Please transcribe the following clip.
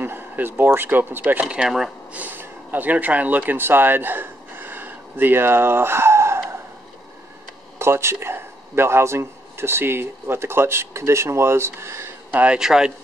His borescope inspection camera. I was going to try and look inside the clutch bell housing to see what the clutch condition was. I tried.